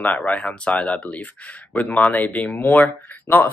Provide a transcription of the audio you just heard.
That right-hand side, I believe, with Mane being more, not a